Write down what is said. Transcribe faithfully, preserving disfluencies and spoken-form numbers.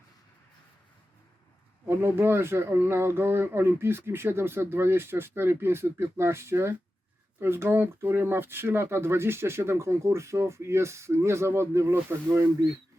O numerze na gołęb olimpijskim siedemset dwadzieścia cztery pięćset piętnaście. To jest gołąb, który ma w trzy lata dwadzieścia siedem konkursów i jest niezawodny w lotach gołębi.